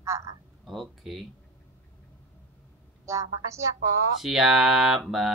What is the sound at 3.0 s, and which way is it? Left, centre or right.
Speech, right.